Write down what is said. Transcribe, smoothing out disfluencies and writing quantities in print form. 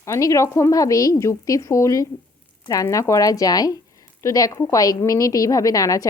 অনেক রকমভাবেই যুক্তি ফুল রান্না করা যায়। তো দেখো কয়েক মিনিট এইভাবে নাড়াচাড়া।